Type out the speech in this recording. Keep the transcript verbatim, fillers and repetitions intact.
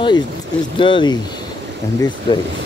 It's, it's dirty in this place.